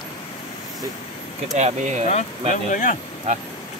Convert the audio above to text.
Kĭt e ƀi. Hả? Mẹ mọi người nhá. Hả?